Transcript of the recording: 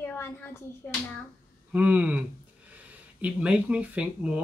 Rowan, how do you feel now? It made me think more.